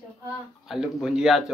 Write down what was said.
आलू भुंजिया।